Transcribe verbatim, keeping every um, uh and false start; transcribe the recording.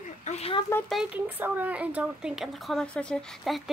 I have my baking soda, and don't think in the comment section that